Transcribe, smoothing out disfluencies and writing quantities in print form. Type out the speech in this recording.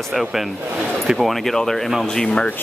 Just open. People want to get all their MLG merch.